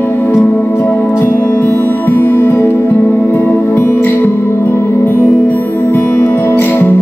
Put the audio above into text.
(no speech)